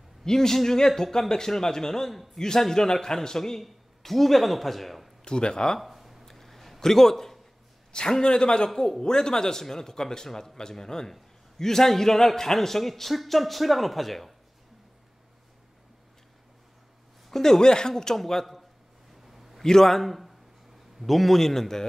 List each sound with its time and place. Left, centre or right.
0.2 s speech: centre
2.0 s a man's voice: centre
2.4 s a man's voice: centre
5.2 s speech: left
5.8 s a sound: centre
6.2 s a sound: centre
6.8 s a man's voice: centre
7.9 s speech: left
8.6 s a man's voice: centre
17.3 s speech: centre
18.1 s speech: centre
19.2 s a sound: centre
19.6 s a man's voice: centre
19.9 s a man's voice: centre